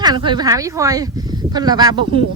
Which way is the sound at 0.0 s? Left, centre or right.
Centre.